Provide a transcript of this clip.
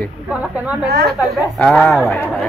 Con los que no han venido tal vez. Ah, vaya, vaya.